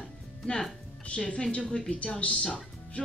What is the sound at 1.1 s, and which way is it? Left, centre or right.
Speech, left.